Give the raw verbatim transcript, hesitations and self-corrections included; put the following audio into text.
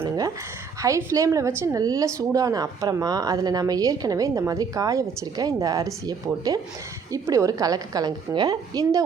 பண்ணுங்கள். ஹை ஃப்ளேமில் வச்சு நல்லா சூடான அப்புறமா அதில் நம்ம ஏற்கனவே இந்த மாதிரி காய வச்சுருக்க இந்த அரிசியை போட்டு இப்படி ஒரு கலக்கு கலக்குங்க. இந்த.